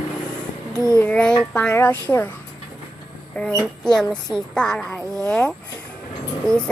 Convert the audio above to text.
ဒီရင်ပိုင်တော့ရှိမယ်ရင်ပြန်မစီတာရရဲ့ဒီ။